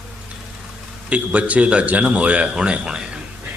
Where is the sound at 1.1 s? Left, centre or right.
Right.